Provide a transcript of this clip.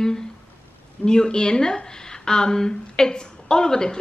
New in. It's all over the place.